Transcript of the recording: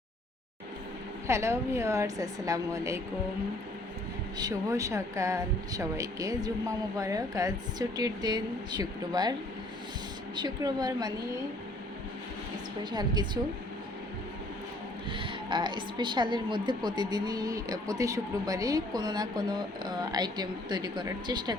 Hello viewers, আসসালামু আলাইকুম। শুভ সকাল সবাইকে, জুম্মা মোবারক। আজ ছুটির দিন, শুক্রবার। শুক্রবার মানে স্পেশাল কিছু। স্পেশালের মধ্যে প্রতিদিনই, প্রতি শুক্রবারই কোনো না কোনো আইটেম তৈরি করার চেষ্টা।